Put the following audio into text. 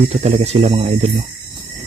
Dito talaga sila mga idol, no.